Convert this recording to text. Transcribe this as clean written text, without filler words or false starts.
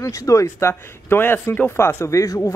22, tá? Então é assim que eu faço, eu vejo o